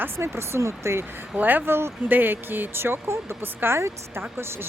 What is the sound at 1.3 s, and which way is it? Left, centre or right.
Speech, right.